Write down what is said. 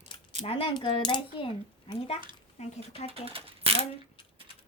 나는 그 대신 아니다. 난 계속할게. 넌.